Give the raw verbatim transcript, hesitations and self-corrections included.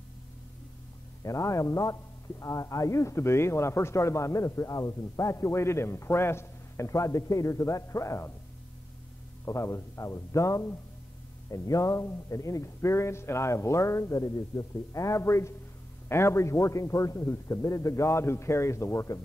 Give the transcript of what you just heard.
And I am not, I, I used to be, when I first started my ministry, I was infatuated, impressed, and tried to cater to that crowd. Because I was, I was dumb and young and inexperienced, and I have learned that it is just the average, average working person who's committed to God who carries the work of